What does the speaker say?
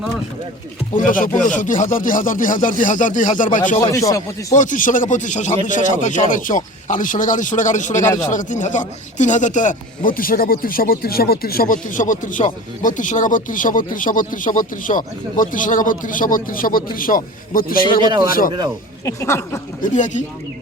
1500, 1500, 2000, 2000, 2000, 2000, 2000, 2200, 2200, 2500 টাকা, 2500, 2600, 2700, 2800, 250 টাকা, 250 টাকা, 250 টাকা, 250 টাকা, 3000, 3000 টাকা, 3200 টাকা, 3200, 3200, 3200, 3200, 3200, 3200 টাকা, 3200, 3200, 3200, 3200, 3200 টাকা, 3200, 3200, 3200, 3200 টাকা, 3200। এটি একই।